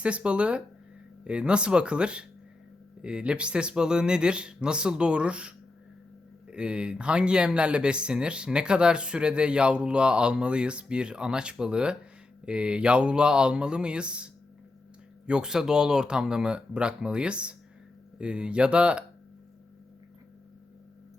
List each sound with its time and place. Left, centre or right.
0.0 s speech: right
15.3 s speech: centre